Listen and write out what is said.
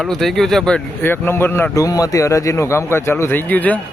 ચાલુ થઈ ગયું છે ભાઈ. એક નંબરના ડૂમમાંથી હરાજીનું કામકાજ ચાલુ થઈ ગયું છે.